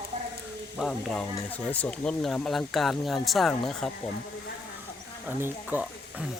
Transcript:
บ้านเราเนี่ยสวยสดงดงามอลังการงานสร้างนะครับผม อันนี้ก็